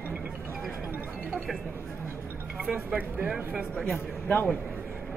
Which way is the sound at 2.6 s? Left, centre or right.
Centre.